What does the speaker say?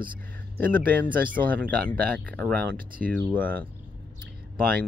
In the bins, I still haven't gotten back around to buying.